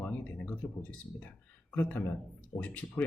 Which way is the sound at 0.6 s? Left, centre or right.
Left.